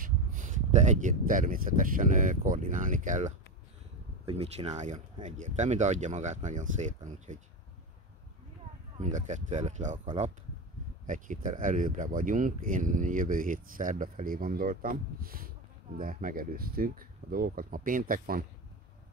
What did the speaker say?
De természetesen koordinálni kell, hogy mit csináljon. Egyértelmű, de adja magát nagyon szépen, úgyhogy mind a kettő előtt le a kalap. Egy héttel előbbre vagyunk, én jövő hét szerda felé gondoltam, de megelőztük a dolgokat. Ma péntek van.